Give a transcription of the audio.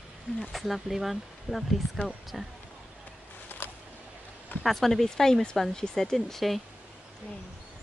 That's a lovely one, lovely sculpture. That's one of his famous ones, she said, didn't she? Yeah.